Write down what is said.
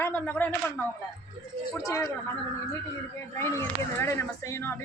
இருந்தால் கூட என்ன பண்ணணும், அவங்கள பிடிச்சி இழுக்கணும். நம்ம மீட்டிங் இருக்குது, ட்ரைனிங் இருக்குது, இந்த வேலையை நம்ம செய்யணும் அப்படின்னு.